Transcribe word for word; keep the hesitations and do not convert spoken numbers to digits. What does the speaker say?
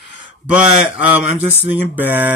But um, I'm just sitting in bed.